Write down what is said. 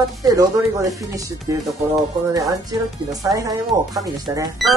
ってロドリゴでフィニッシュっていうところ、このね、アンチェロッティの采配も神でしたね。まあ、